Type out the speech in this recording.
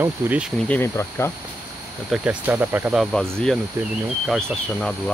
Turístico, ninguém vem pra cá. Até que a estrada pra cá tava vazia, não teve nenhum carro estacionado lá.